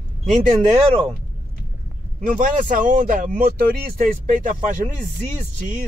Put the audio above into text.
Entenderam? Não vai nessa onda, motorista respeita a faixa, não existe.